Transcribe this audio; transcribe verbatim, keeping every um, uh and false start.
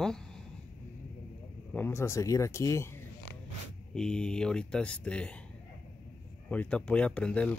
Vamos a seguir aquí y ahorita este ahorita voy a prender el